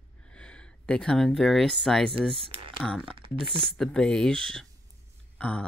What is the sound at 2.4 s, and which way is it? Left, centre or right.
Speech, right.